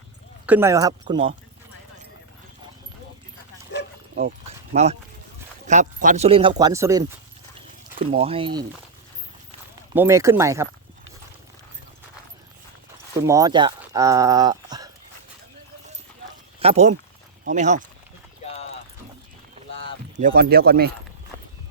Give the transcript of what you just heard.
ขึ้นมาเหรอครับ คุณหมอ โอ้มามา ครับขวัญสุรินทร์ครับขวัญสุรินทร์ คุณหมอให้ โมเมขึ้นใหม่ครับ คุณหมอจะ ครับผมหมอไม่ห้อง เดี๋ยวก่อนเดี๋ยวก่อนเมย์